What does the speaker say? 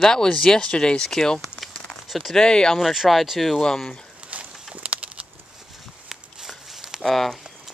That was yesterday's kill. So today I'm going to try to